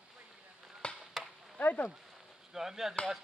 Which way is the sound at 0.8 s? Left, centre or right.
Left.